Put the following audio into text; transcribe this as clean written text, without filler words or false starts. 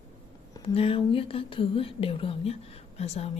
Ngao nghiếc các thứ ấy, đều được nhé. Và giờ mình.